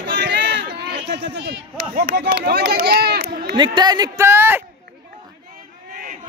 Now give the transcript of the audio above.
निघतय निघतय.